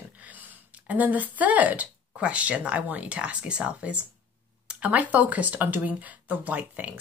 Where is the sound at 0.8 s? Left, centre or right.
Right.